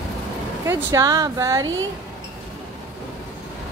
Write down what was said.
Good job, buddy.